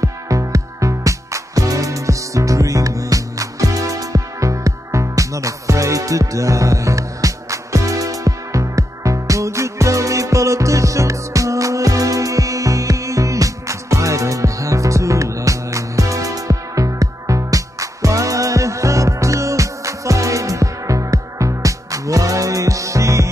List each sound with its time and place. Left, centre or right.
0.0 s music: right